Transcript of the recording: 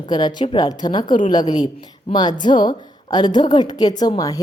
शंकराची प्रार्थना करू लागली. माझं अर्धघटकेचं माहेर.